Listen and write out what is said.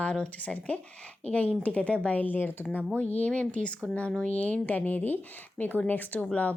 వచ్చేసరికి ఇక ఇంటికైతే బయలుదేరుతున్నాము. ఏమేమి తీసుకున్నాను ఏంటి అనేది మీకు నెక్స్ట్ వ్లాగ్.